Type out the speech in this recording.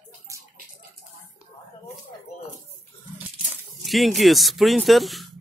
Кийинки Спринтер.